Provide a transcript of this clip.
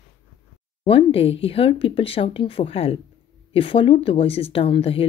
One day he heard people shouting for help. He followed the voices down the hill.